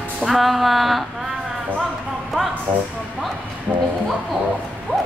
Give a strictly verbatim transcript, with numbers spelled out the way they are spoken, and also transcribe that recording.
こんばんは。